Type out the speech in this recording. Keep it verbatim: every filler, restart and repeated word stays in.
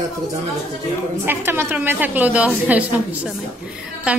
একটা মাত্র মেয়ে থাকলেও দেওয়া যায়, সমস্যা নেই।